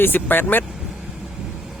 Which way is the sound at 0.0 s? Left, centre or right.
Left.